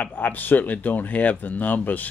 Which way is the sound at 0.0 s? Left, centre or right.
Left.